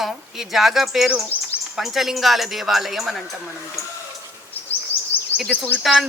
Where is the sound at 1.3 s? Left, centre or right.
Left.